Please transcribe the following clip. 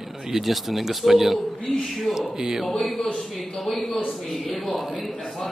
единственный господин. И